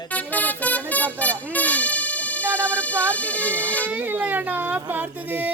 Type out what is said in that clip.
இளவரசர் என்னை பார்த்தாரா? நான் அவரை பார்த்ததே இல்லை அண்ணா, பார்த்ததே.